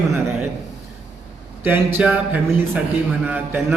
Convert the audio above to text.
होणार आहेत, त्यांच्या फॅमिलीसाठी म्हणा, त्यांना.